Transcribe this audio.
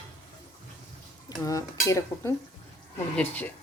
கீரை கூட்டு முடிஞ்சிருச்சு.